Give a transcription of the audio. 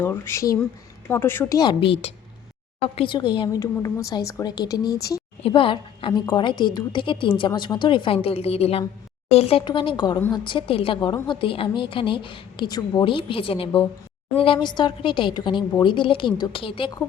শিম, মটরশুঁটি আর বিট। সব কিছুকেই আমি ডুমো ডুমো সাইজ করে কেটে নিয়েছি। এবার আমি কড়াইতে 2 থেকে 3 চামচ মতো রিফাইন তেল দিয়ে দিলাম। তেলটা একটুখানি গরম হচ্ছে। তেলটা গরম হতেই আমি এখানে কিছু বড়ি ভেজে নেব। নিরামিষ তরকারিটা একটুখানি বড়ি দিলে কিন্তু খেতে খুব